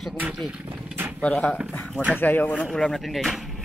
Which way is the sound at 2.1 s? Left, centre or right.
Left.